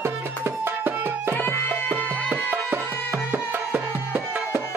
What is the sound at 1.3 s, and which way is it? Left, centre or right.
Music, left.